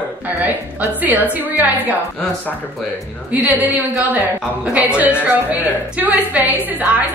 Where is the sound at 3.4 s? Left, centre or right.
Right.